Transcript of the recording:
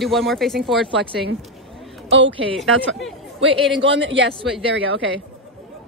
Do one more facing forward, flexing. Okay, that's fine. Wait, Aiden, go on the, yes, wait, there we go, okay.